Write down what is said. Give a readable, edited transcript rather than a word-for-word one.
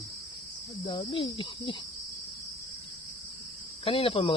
Ang dami. Kanina pa mga